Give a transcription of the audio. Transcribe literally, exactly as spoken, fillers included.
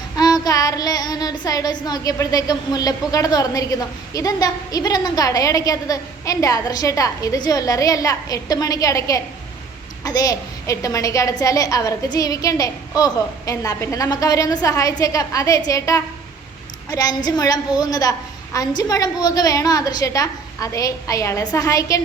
കാറിൽ ഇങ്ങനെ ഒരു സൈഡ് വെച്ച് നോക്കിയപ്പോഴത്തേക്കും മുല്ലപ്പൂ കട തുറന്നിരിക്കുന്നു. ഇതെന്താ ഇവരൊന്നും കടയടയ്ക്കാത്തത്? എന്റെ ആദർശേട്ടാ, ഇത് ജ്വല്ലറി അല്ല എട്ട് മണിക്ക് അടയ്ക്കാൻ. അതെ, എട്ട് മണിക്ക് അടച്ചാൽ അവർക്ക് ജീവിക്കണ്ടേ? ഓഹോ, എന്നാൽ പിന്നെ നമുക്ക് അവരെ ഒന്ന് സഹായിച്ചേക്കാം. അതെ ചേട്ടാ, ഒരു അഞ്ച് മുഴം പൂവുങ്ങതാ. അഞ്ച് മുഴം പൂവൊക്കെ വേണോ ആദർശേട്ടാ? അതെ, അയാളെ സഹായിക്കണ്ടേ.